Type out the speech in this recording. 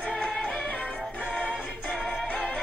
Tales,